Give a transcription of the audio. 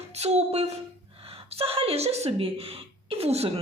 цупив. Взагалі жив собі і вусом.